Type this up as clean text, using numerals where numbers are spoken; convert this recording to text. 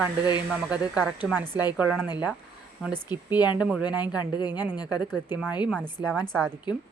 കണ്ടു കഴിയുമ്പോൾ നമുക്കത് കറക്റ്റ് മനസ്സിലായിക്കൊള്ളണമെന്നില്ല. അതുകൊണ്ട് സ്കിപ്പ് ചെയ്യാണ്ട് മുഴുവനായും കണ്ടു കഴിഞ്ഞാൽ നിങ്ങൾക്കത് കൃത്യമായി മനസ്സിലാവാൻ സാധിക്കും.